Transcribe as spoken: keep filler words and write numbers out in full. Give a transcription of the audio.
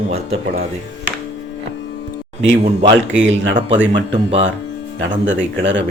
வருத்தப்படாதே. நீ உன் வாழ்க்கையில் நடப்பதை மட்டும் பார், நடந்ததை கிளற.